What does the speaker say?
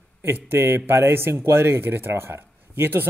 para ese encuadre que querés trabajar. Y estos son